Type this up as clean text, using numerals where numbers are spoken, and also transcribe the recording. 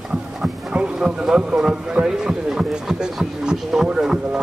The was built of oak on oak frames and has been extensively restored over the last.